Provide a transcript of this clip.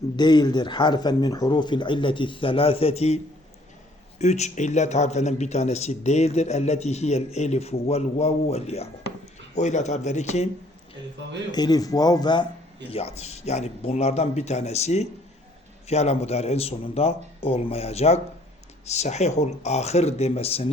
Değildir. Harfen min hurufil illeti selâseti. Üç illet harfinden bir tanesi değildir. Elleti hiyel elifu vel vavu vel ya'u. O illet harfleri ki Elif, vav, elif, vav ve ya'dır. Yani bunlardan bir tanesi fiil mudari'in sonunda olmayacak. Sahihul ahir demesini.